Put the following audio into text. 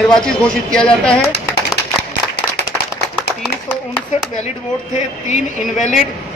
निर्वाचित घोषित किया जाता है। 359 वैलिड वोट थे, 3 इनवैलिड।